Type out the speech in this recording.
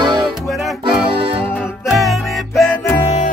Fuera causa de mi pena.